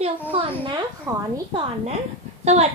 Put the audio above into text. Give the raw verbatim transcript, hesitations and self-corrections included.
เดี๋ยวก่อนนะ ขอนี้ก่อนนะ สวัส